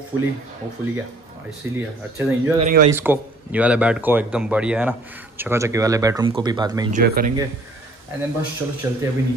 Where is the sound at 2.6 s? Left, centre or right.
Right.